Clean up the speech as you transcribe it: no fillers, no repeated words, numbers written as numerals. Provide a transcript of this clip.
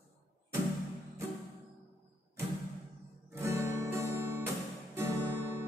(no speech)